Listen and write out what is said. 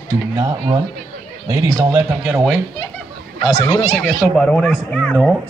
Do not run. Ladies, don't let them get away. Asegúrense que estos varones no